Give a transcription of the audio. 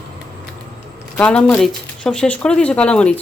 কালামরিচ সব শেষ করে দিয়েছো? কালামরিচ।